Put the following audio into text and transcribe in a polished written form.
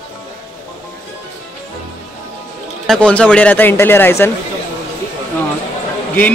कौन सा बढ़िया रहता है, इंटेल या राइजन? गेम।